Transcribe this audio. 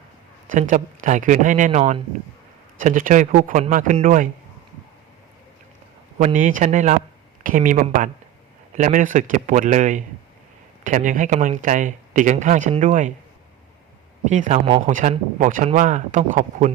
ฉันจะจ่ายคืนให้แน่นอน ฉันจะช่วยผู้คนมากขึ้นด้วย วันนี้ฉันได้รับเคมีบำบัด และไม่รู้สึกเจ็บปวดเลย แถมยังให้กำลังใจเด็กข้างๆฉันด้วย พี่สาวหมอของฉันบอกฉันว่าต้องขอบคุณ